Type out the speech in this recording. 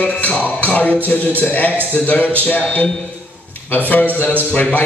Call your attention to Acts, the third chapter. But first, let us pray. Bow.